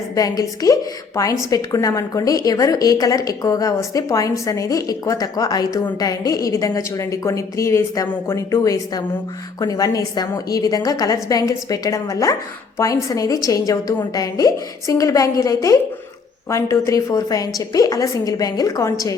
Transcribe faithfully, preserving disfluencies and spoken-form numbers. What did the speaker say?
బ్యాంగిల్స్కి points పెట్టుకున్నాం అనుకోండి, ఎవరు ఏ కలర్ ఎక్కువగా వస్తే పాయింట్స్ అనేది ఎక్కువ తక్కువ అవుతూ ఉంటాయండి. ఈ విధంగా చూడండి, కొన్ని త్రీ వేస్తాము, కొన్ని టూ వేస్తాము, కొన్ని వన్ వేస్తాము. ఈ విధంగా కలర్స్ బ్యాంగిల్స్ పెట్టడం వల్ల పాయింట్స్ అనేది చేంజ్ అవుతూ ఉంటాయండి. సింగిల్ బ్యాంగిల్ అయితే one two three four five అని చెప్పి అలా single bangle count.